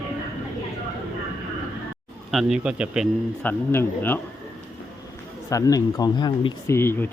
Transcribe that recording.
อันนี้ก็จะเป็นชั้นหนึ่งเนาะ ชั้นหนึ่งของห้างบิ๊กซีอยู่